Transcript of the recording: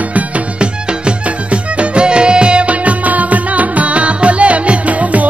એ વનમાં વનમાં બોલે મીઠું.